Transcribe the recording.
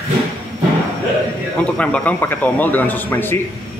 Untuk rem belakang pakai tomol dengan suspensi.